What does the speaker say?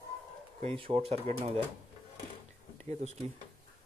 कहीं short circuit ना हो जाए, ठीक है। तो उसकी।